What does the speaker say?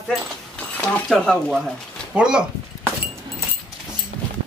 से सांप चढ़ा हुआ है। पड़लो।